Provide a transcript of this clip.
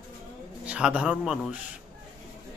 সাধারণ মানুষ।